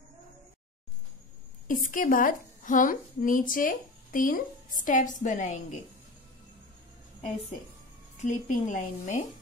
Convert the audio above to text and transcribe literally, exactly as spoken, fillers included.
इसके बाद हम नीचे तीन स्टेप्स बनाएंगे ऐसे स्लीपिंग लाइन में।